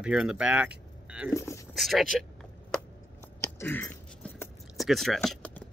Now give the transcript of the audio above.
Here in the back and stretch it. It's a good stretch.